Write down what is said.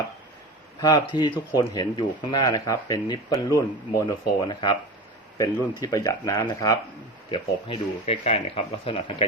ภาพที่ทุกคนเห็นอยู่ข้างหน้านะครับ เป็น nipple รุ่น Monoflow นะครับ เป็นรุ่นที่ประหยัดน้ำนะครับ เดี๋ยวผมให้ดูใกล้ๆนะครับ ลักษณะทางกาย